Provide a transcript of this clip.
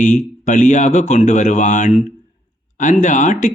பலியாக கொண்டு வருவான். அந்த ஆட்டு.